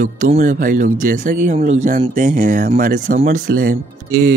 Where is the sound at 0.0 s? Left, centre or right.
Right.